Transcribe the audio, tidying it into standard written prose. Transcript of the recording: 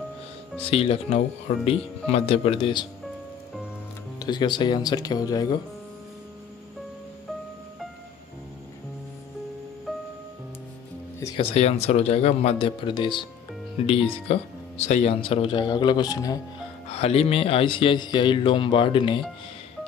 सी लखनऊ और डी मध्य प्रदेश। तो इसका सही आंसर क्या हो जाएगा? इसका सही आंसर हो जाएगा मध्य प्रदेश, डी इसका सही आंसर हो जाएगा। अगला क्वेश्चन है, हाल ही में ICICI Lombard ने